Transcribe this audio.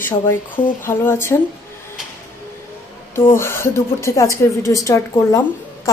সবাই খুব ভালো আছেন। তো দুপুর থেকে আজকের ভিডিও স্টার্ট করলাম।